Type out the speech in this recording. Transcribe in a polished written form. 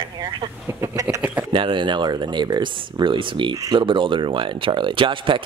In here. Natalie and Ella are the neighbors. Really sweet. A little bit older than Wyatt and Charlie. Josh Peck.